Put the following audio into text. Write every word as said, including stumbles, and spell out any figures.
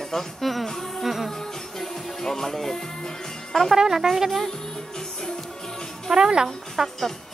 Ito? Mm-mm. Mm-mm. Oh, maliit. Parang pareho lang. Dahil nga. Pareho lang. Sakto.